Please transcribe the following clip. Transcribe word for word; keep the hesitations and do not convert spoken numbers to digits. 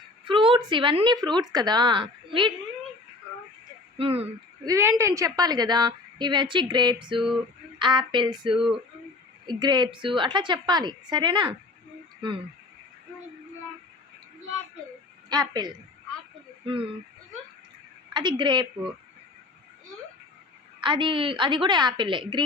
Fruits, ఇవన్నీ fruits కదా. We ఉమ్, ఇవేంటని చెప్పాలి కదా. ఇవి వచ్చి grapes, apples, grapes అట్లా చెప్పాలి, సరేనా? ఉమ్. యాపిల్. ఉమ్. అది గ్రేపు. అది అది కూడా యాపిల్లే, గ్రీన్.